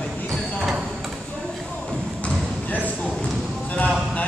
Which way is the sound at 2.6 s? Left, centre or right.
Left.